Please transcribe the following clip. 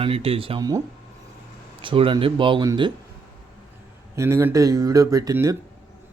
Granite వేసాము. చూడండి, బాగుంది. ఎందుకంటే ఈ వీడియో పెట్టింది.